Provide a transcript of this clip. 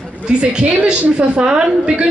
Diese chemischen Verfahren